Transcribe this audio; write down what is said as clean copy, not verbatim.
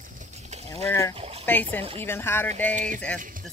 And we're facing even hotter days as the